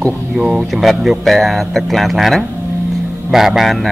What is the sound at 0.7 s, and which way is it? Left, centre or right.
Speech, centre.